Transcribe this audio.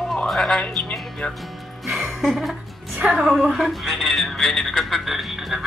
A Yasmin arrebenta. Tchau, amor. Beijo, beijo, fica com Deus, filha.